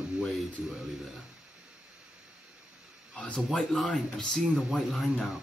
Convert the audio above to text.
Way too early there. Oh, there's a white line. I'm seeing the white line now.